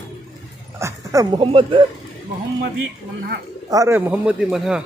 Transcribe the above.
मोहम्मद मोहम्मदी मन्हा। अरे मोहम्मदी मन्हा।